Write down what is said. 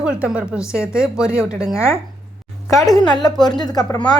உளுத்தம்பருப்பு சேர்த்து பொரிய விட்டுடுங்க. கடுகு நல்லா பொரிஞ்சதுக்கப்புறமா.